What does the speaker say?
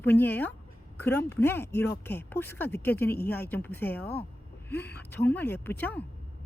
분이에요. 그런 분에 이렇게 포스가 느껴지는 이 아이 좀 보세요. 정말 예쁘죠?